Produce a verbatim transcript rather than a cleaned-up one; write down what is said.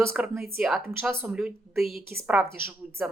До скарбниці. А тим часом люди, які справді живуть за